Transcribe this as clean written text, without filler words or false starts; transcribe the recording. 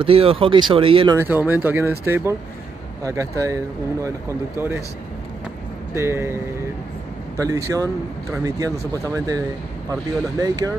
Partido de hockey sobre hielo en este momento aquí en el Staples. Acá está uno de los conductores de televisión transmitiendo supuestamente el partido de los Lakers.